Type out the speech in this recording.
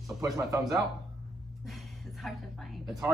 So push my thumbs out. It's hard to find. It's hard.